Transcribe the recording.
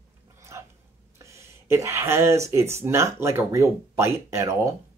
It's not like a real bite at all.